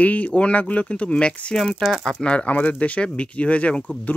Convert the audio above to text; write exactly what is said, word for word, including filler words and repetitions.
এই ওড়নাগুলো কিন্তু ম্যাক্সিমামটা আপনার আমাদের দেশে বিক্রি হয়ে যায় এবং খুব দ্রুত।